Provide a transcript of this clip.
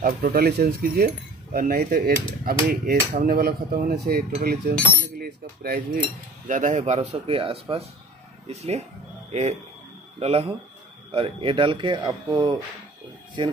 आप totally change कीजिए, और नहीं तो ये अभी ये सामने वाला ख़त्म होने से टोटली चेंज करने के लिए इसका प्राइस भी ज़्यादा है, 1200 के आसपास, इसलिए ये डाला हूँ। और ये डाल के आपको चेन।